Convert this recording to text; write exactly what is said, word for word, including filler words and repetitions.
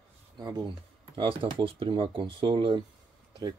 Da, bun. Asta a fost prima consolă. Trec.